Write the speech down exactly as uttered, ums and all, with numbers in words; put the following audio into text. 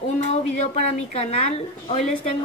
Un nuevo video para mi canal. Hoy les tengo